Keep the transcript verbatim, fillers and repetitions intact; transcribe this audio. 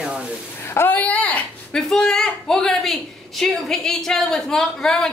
Oh yeah! Before that, we're gonna be shooting each other with Roman.